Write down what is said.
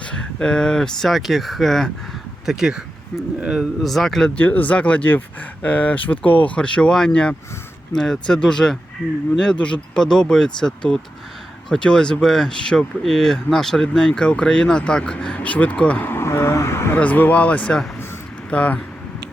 Всяких таких закладів швидкого харчування. Мені дуже подобається тут. Хотілося б, щоб і наша рідненька Україна так швидко розвивалася та.